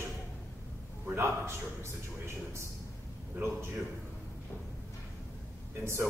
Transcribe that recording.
We're not in an extraordinary situation. It's middle of June. And so